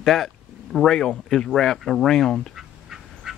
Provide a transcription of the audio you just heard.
That rail is wrapped around.